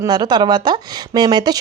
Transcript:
తర్వాత మేమైతే.